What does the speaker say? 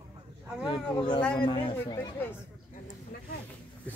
এই পূৰা বনাই আছে।